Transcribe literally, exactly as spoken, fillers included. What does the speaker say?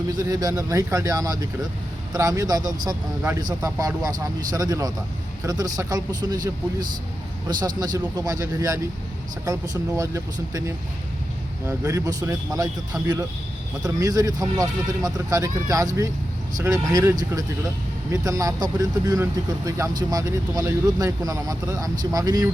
तुम्ही जर हे बॅनर नाही काढले अनधिकृत तर आम्ही दादांचा गाडीचा तापा अडवू असा आम्ही इशारा दिला होता. खरं तर सकाळपासूनच हे पोलीस प्रशासनाचे लोक माझ्या घरी आली. सकाळपासून नऊ वाजल्यापासून त्यांनी अ, घरी बसून आहेत, मला इथं थांबविलं. मात्र मी जरी थांबलो असलो तरी मात्र कार्यकर्ते आज बी सगळे बाहेर आहेत जिकडं तिकडं. मी त्यांना आतापर्यंत बी विनंती करतो की आमची मागणी, तुम्हाला विरोध नाही कोणाला, मात्र आमची मागणी एवढी.